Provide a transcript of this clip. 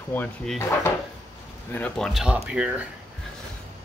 20. And then up on top here,